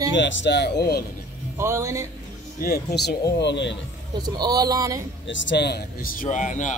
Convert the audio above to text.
You got to start oiling it. Oiling it? Yeah, put some oil in it. Put some oil on it. It's time. It's drying out.